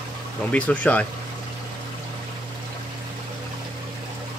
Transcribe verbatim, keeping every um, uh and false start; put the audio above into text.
Don't be so shy.